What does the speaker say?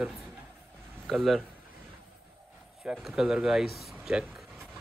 Colour check, colour guys check.